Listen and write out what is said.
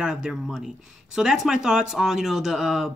Out of their money. So that's my thoughts on, you know, the